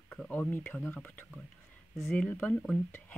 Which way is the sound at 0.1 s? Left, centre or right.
Centre.